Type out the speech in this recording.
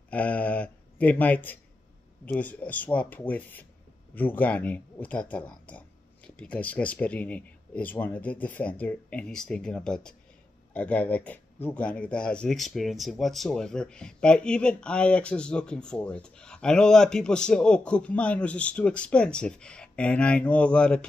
They might do a swap with Rugani with Atalanta, because Gasperini is one of the defender and he's thinking about a guy like Rugani that has the experience and whatsoever. But even Ajax is looking for it. I know a lot of people say, oh, Koopmeiners is too expensive. And I know a lot of